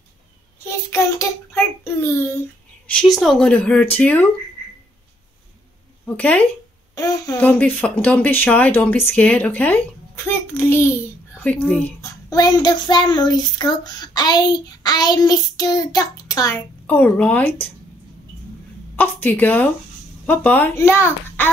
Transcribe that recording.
He's going to hurt me. She's not going to hurt you. Okay? Mm-hmm. Don't be shy, don't be scared, okay? Quickly. Quickly. When the families go, I miss the doctor. All right. Off you go. Bye-bye. No, I